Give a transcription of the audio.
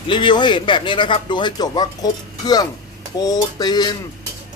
รีวิวให้เห็นแบบนี้นะครับ ดูให้จบว่าครบเครื่องโปรตีน